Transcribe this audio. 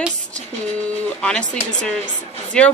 Who honestly deserves 0.